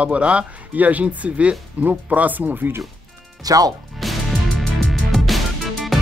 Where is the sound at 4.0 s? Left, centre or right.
Centre.